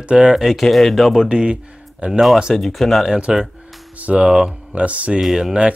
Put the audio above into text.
There, aka Double D. And no, I said you could not enter. So let's see. And next.